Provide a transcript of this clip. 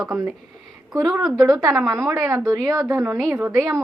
కురువృద్ధుడు తన మనుమడైన దుర్యోధనుని హృదయము.